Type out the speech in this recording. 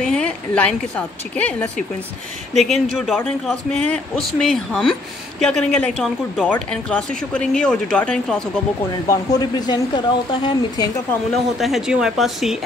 हैं लाइन के साथ, ठीक है, इन अ सीक्वेंस। लेकिन जो dot and cross में है उसमें हम क्या करेंगे, इलेक्ट्रॉन को dot and cross से शो करेंगे और जो dot and cross होगा वो कोवेलेंट बॉन्ड को रिप्रेजेंट कर रहा होता है। मीथेन का फार्मूला होता है जी हमारे पास।